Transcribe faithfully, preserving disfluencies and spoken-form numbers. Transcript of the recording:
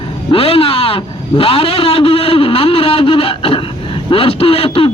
ಏನ ಬೇರೆ ರಾಜ್ಯದವರಿಗೆ ನಮ್ಮ ರಾಜ್ಯದ S T S T.